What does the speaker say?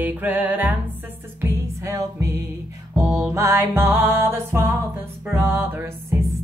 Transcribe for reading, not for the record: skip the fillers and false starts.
Sacred ancestors, please help me. All my mothers, fathers, brothers, sisters.